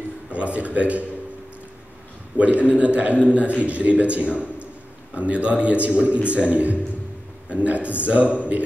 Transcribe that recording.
الرفيق باكي، ولأننا تعلمنا في تجربتنا النضالية والإنسانية أن نعتز.